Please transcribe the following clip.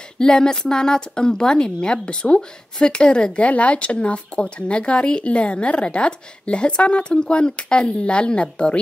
ለመጽናናት እንባን የሚያብሱ፣ ፍቅር ገላጭ፣ ናፍቆት ነጋሪ፣ ለመረዳት ለሕፃናት እንኳን ቀላል ነበሩ።